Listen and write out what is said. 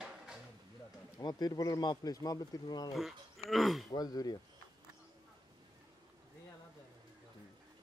আমার তিরপলের মাপ লিস, মাপলে তিরপল গোয়াল জড়িয়ে।